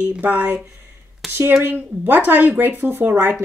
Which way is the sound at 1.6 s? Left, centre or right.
Right.